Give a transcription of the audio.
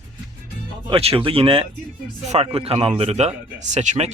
Açıldı. Yine farklı kanalları da seçmek.